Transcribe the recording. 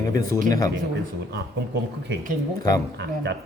ก็เป็นศูนย์นะครับ เข่งเป็นศูนย์อ่ะกลมๆคือเข่ง เข่งวงกลม ครับ อ่ะจัด